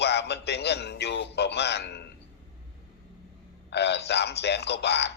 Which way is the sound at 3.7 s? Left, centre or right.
Left.